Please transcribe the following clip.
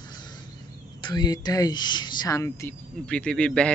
তো এটাই শান্তি, পৃথিবীর।